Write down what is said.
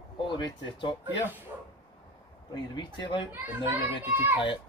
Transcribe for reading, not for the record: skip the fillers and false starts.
All the way to the top here. Bring your wee tail out, and now you're ready to tie it.